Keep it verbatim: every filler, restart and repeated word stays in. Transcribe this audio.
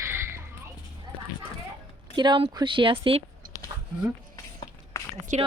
কিরম খুশি আসিফ? কিরম?